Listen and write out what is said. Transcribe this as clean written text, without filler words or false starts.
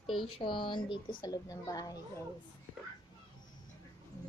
Station dito sa loob ng bahay, guys.